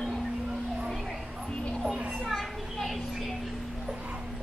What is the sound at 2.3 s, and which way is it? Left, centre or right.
Children playing, centre.